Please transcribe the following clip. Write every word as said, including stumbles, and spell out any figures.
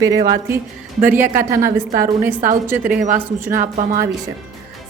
રહેવાથી દરિયાકાંઠાના વિસ્તારોને સાવચેત રહેવા સૂચના આપવામાં આવી છે.